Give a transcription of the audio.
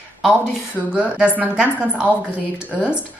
Auf die Vögel, dass man ganz, ganz aufgeregt ist.